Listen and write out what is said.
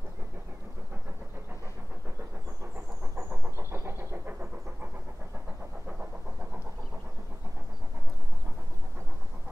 (no speech)